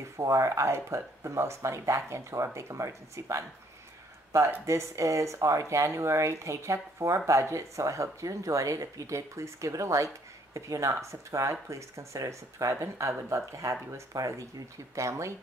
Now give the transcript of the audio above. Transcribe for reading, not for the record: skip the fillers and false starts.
Before I put the most money back into our big emergency fund. But this is our January paycheck for budget, so I hope you enjoyed it. If you did, please give it a like. If you're not subscribed, please consider subscribing. I would love to have you as part of the YouTube family.